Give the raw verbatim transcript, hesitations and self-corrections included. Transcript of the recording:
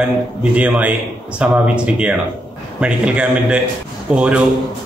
വിജയമായി സമാപിച്ചിരിക്കുകയാണ്. മെഡിക്കൽ ക്യാമ്പിന്റെ ഓരോ